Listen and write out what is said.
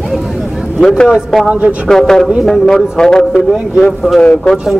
Եթե այս պահանջը չկատարվի, մենք նորից հավաքվելու ենք եւ կոչ ենք։